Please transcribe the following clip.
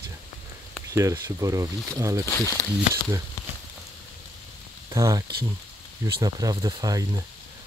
Pierwszy borowik, ale prześliczny. Taki już naprawdę fajny.